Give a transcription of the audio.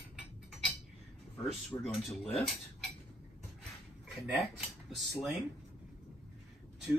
First, we're going to lift, connect the sling to